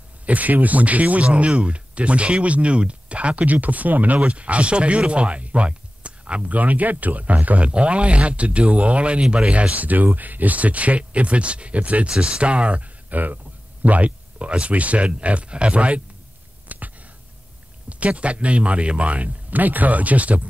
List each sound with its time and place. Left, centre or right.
0.3 s speech: right
16.7 s a sound: right
17.8 s speech: right